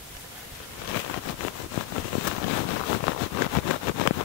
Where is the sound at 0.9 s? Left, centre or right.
Left.